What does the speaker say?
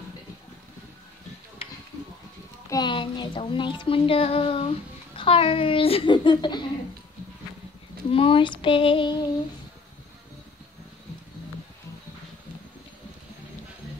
Then there's a nice window, cars, more space.